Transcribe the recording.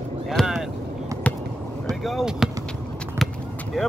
Yan. There we go. Yep.